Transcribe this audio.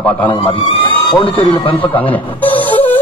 പാട്ടാണെങ്കിൽ മതി. പോണ്ടിച്ചേരിയിലെ ഫ്രണ്ട്സൊക്കെ അങ്ങനെയാണ്.